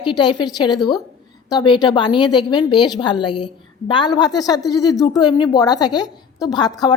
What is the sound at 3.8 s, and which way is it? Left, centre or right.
A woman's voice, centre.